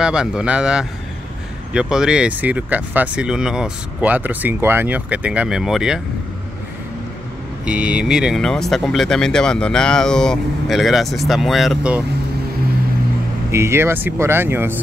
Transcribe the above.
Abandonada, yo podría decir fácil unos 4 o 5 años que tenga memoria. Y miren, ¿no? Está completamente abandonado, el gras está muerto y lleva así por años.